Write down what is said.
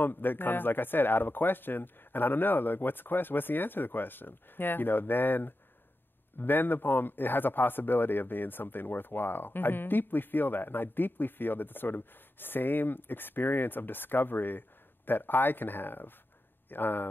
That comes, like I said, out of a question, and I don't know, like, what's the question? What's the answer to the question? You know, then the poem, it has a possibility of being something worthwhile. I deeply feel that, and I deeply feel that the sort of same experience of discovery that I can have.